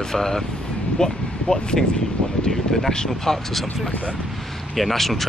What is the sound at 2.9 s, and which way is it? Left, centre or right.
Speech, centre.